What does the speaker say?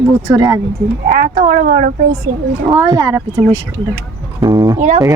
বছরে একদিন। এত বড় বড় পেয়েছে। ওই আর পিছনে মুশকিল। এখানে।